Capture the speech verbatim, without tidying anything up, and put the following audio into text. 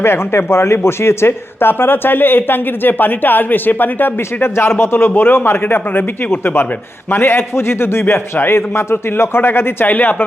এখন টেম্পোরারি বসিয়েছে। তা আপনারা চাইলে এই ট্যাঙ্কির যে পানিটা আসবে, সে পানিটা বিশ লিটার জার বোতলে ভরেও মার্কেটে আপনারা বিক্রি করতে পারবেন। মানে এক পুঁজিতে দুই ব্যবসা। এই মাত্র তিন লক্ষ টাকা দিয়ে চাইলে আপনারা।